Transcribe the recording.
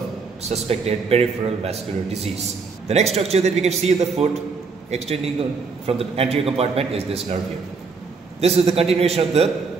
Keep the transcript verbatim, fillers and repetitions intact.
Suspected peripheral vascular disease. The next structure that we can see in the foot extending from the anterior compartment is this nerve here. This is the continuation of the